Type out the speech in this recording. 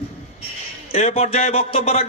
এ পর্যায়ে বক্তব্য রাখবেন।